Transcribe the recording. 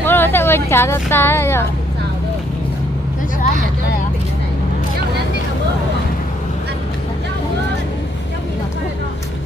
Ua tej ua nchav tas tas yom.